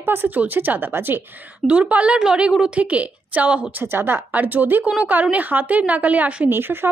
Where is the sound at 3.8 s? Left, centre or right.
Right.